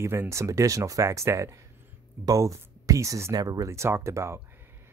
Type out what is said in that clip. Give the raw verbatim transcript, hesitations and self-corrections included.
Even some additional facts that both pieces never really talked about.